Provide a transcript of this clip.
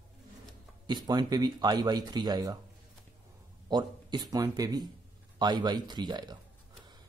इस पॉइंट पे भी I/3 जाएगा और इस पॉइंट पे भी I/3 जाएगा।